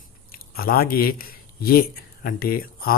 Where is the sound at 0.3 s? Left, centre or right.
Left.